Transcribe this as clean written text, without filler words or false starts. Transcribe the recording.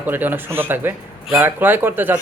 Quality অনেক সুন্দর থাকবে। যারা ক্রয় করতে চাচ্ছেন।